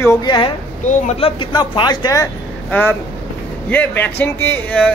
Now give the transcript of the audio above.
हो गया है। तो मतलब कितना फास्ट है ये वैक्सीन की।